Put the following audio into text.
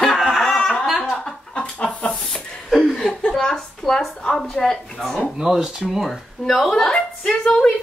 Last object. No. No, there's two more. No, what? There's only